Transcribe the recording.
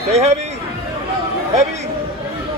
Stay heavy. Heavy.